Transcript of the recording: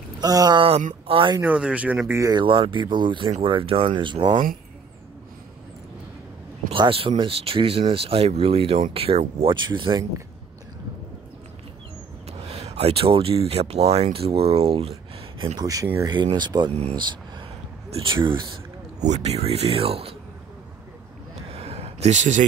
I know there's going to be a lot of people who think what I've done is wrong. Blasphemous, treasonous, I really don't care what you think. I told you you kept lying to the world and pushing your heinous buttons. The truth would be revealed. This is a